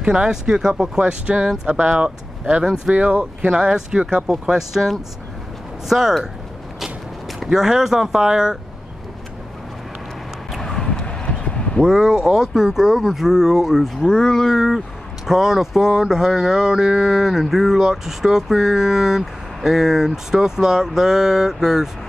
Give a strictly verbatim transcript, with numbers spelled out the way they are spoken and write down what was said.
Can I ask you a couple questions about Evansville? Can I ask you a couple questions? Sir, your hair's on fire. Well, I think Evansville is really kind of fun to hang out in and do lots of stuff in and stuff like that. There's